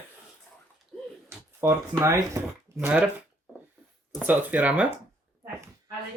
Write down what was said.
Fortnite, Nerf. To co, otwieramy? Tak, ale.